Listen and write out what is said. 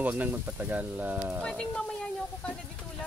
Huwag nang magpatagal. Pwedeng mamaya niyo ako kagad itulak.